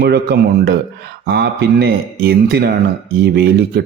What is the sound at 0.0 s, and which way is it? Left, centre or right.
A man's voice, right.